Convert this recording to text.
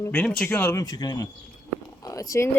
Benim çekiyorsun, arabayı mı çekiyorsun hemen? Senin de.